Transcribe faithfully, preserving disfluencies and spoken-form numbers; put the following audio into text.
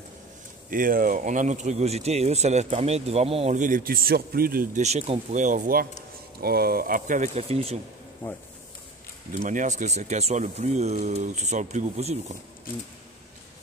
Et euh, on a notre rugosité et eux, ça leur permet de vraiment enlever les petits surplus de déchets qu'on pourrait avoir euh, après avec la finition. Ouais. De manière à ce que ça- qu'elle soit le plus, euh, que ce soit le plus beau possible, quoi. Mm.